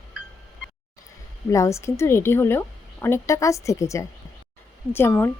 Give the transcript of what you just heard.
Blouse কিন্তু ready হলেও অনেকটা কাজ থেকে যায়, যেমন।